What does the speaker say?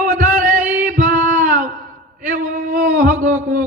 વધારે ઈ ભાવ, એવો હગો.